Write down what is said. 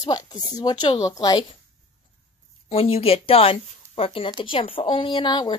This is what you'll look like when you get done working at the gym for only an hour.